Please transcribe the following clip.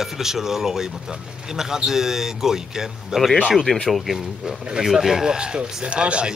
אפילו שלא רואים אותם. אם אחד גוי, כן? אבל יש יהודים שהורגים יהודים. זה קושי.